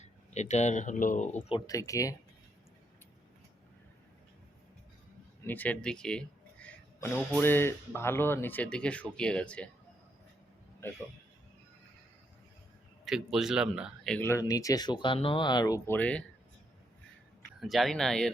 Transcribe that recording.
এটার হলো উপর থেকে নিচের দিকে, মানে উপরে ভালো আর নিচের দিকে শুকিয়ে গেছে। দেখো, ঠিক বুঝলাম না, এগুলোর নিচে শুকানো আর উপরে, জানি না এর।